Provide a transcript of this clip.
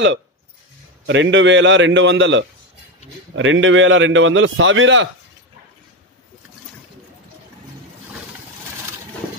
2200, 2200 ಸಾವಿರ.